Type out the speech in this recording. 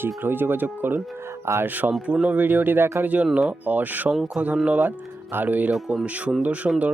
শীঘ্রই যোগাযোগ করুন। আর সম্পূর্ণ ভিডিওটি দেখার জন্য অসংখ্য ধন্যবাদ। আরও এরকম সুন্দর সুন্দর।